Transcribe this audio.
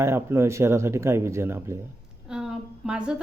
काय आपलं शहरासाठी काय विजन आपले? माझं.